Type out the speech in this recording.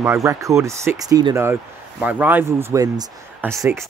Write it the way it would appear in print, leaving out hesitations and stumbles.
My record is 16-0. My rivals' wins are 16.